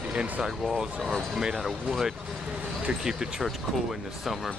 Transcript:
The inside walls are made out of wood to keep the church cool in the summer.